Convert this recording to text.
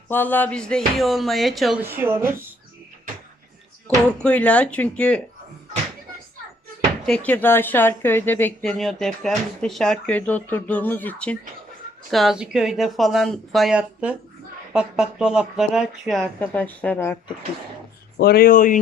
Vallahi biz de iyi olmaya çalışıyoruz. Korkuyla, çünkü Tekirdağ Şarköy'de bekleniyor deprem. Biz de Şarköy'de oturduğumuz için Gaziköy'de falan fay hattı. Bak bak, dolapları açıyor arkadaşlar artık. Oraya oyun.